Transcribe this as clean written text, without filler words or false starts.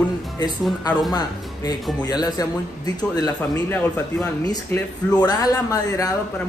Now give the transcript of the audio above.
Es un aroma, como ya les habíamos dicho, de la familia olfativa almizcle, floral amaderado para